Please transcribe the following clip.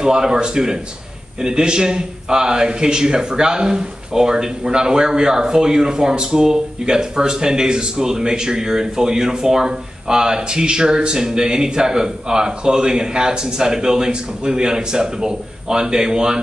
A lot of our students. In addition, in case you have forgotten or were not aware, we are a full uniform school. You got the first 10 days of school to make sure you're in full uniform. T-shirts and any type of clothing and hats inside of buildings completely unacceptable on day one.